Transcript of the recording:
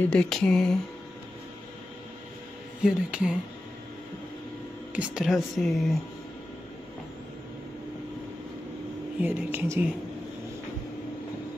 ये देखें किस तरह से, ये देखें जी।